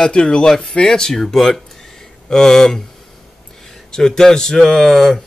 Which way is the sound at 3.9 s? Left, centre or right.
Centre.